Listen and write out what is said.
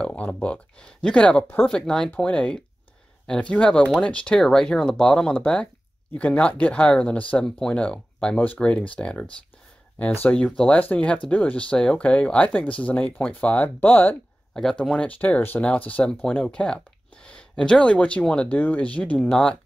On a book. You could have a perfect 9.8, and if you have a 1-inch tear right here on the bottom on the back, you cannot get higher than a 7.0 by most grading standards. And so the last thing you have to do is just say, okay, I think this is an 8.5, but I got the 1-inch tear, so now it's a 7.0 cap. And generally what you want to do is you do not